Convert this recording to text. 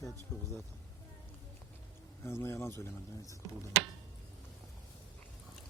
İhtiyaç yok zaten. En azından yalan söylemedim. Neyse, kabul.